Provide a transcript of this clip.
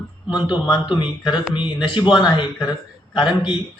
म्हणतो, मानतो मी, खरंच मी नशीबवान आहे खरंच, कारण की.